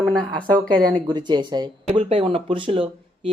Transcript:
అసౌకర్యానికి గురి చేశాయి. టేబుల్పై ఉన్న పురుషులు.